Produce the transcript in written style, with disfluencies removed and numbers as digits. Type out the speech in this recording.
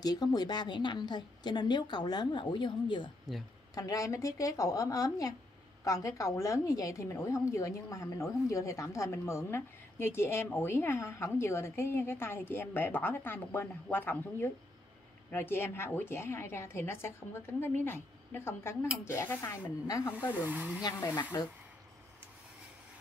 Chỉ có 13,5 thôi, cho nên nếu cầu lớn là ủi vô không vừa. Thành ra em mới thiết kế cầu ốm ốm nha. Còn cái cầu lớn như vậy thì mình ủi không vừa, nhưng mà mình ủi không vừa thì tạm thời mình mượn nó. Như chị em ủi không vừa thì cái tay thì chị em bể bỏ cái tay một bên nè, qua thòng xuống dưới. Rồi chị em hả ủi chẻ hai ra thì nó sẽ không có cấn cái miếng này, nó không cấn, nó không chẻ cái tay mình, nó không có đường nhăn bề mặt được.